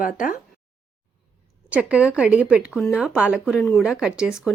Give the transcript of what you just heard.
తర్వాత చక్కగా కడిగి పెట్టుకున్న పాలకూరను కూడా కట్ చేసుకొని.